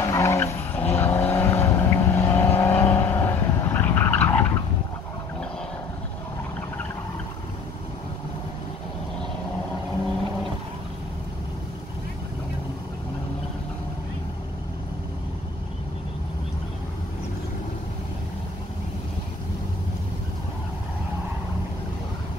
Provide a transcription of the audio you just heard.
(no speech)